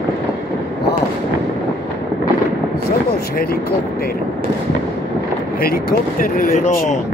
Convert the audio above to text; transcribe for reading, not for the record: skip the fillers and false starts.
O. Zobacz, helikopter. Helikopter leci. Dron.